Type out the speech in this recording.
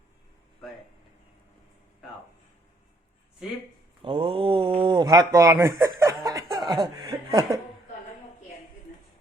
8 9 10 โอ้พักก่อน ตอนแล้วยกแขนขึ้นนะ